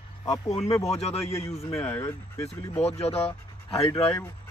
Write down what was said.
आपको उनमें बहुत ज़्यादा ये यूज़ में आएगा। बेसिकली बहुत ज़्यादा हाई ड्राइव।